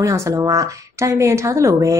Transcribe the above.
ယောက်စလုံးကတိုင်ပင်ထားသလိုပဲ။